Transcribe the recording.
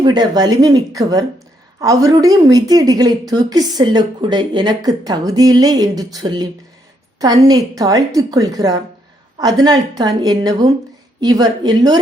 விட வலிமை மிக்கவர், அவருடைய மிதியடிகளை தூக்கி செல்லக்கூட எனக்கு தகுதியில்லை என்று சொல்லி தன்னை தாழ்த்திக் கொள்கிறார். அதனால் தான் என்னவும் இவர் எல்லோரும்.